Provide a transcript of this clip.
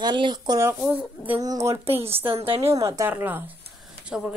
Pegarles con algo de un golpe instantáneo, matarlas. O sea, porque